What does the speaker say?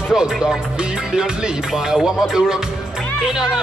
Trust and feel leave my woman.